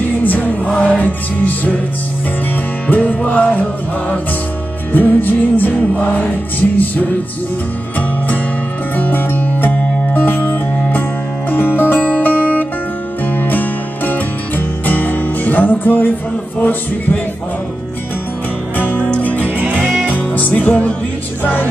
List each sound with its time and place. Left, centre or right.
0.2 s music: left
0.7 s music: centre
2.9 s music: left
4.9 s music: left
8.9 s music: left
18.8 s music: left
19.5 s music: right
20.1 s music: left